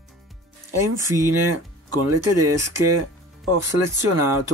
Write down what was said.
E infine con le tedesche ho selezionato